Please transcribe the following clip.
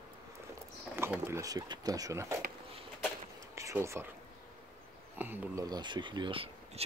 Komple söktükten sonra sol far buralardan sökülüyor.